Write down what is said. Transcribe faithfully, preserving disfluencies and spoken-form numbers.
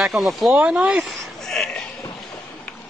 Back on the fly, Nath.